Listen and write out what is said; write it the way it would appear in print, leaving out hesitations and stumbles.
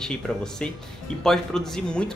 Aí para você e pode produzir muito.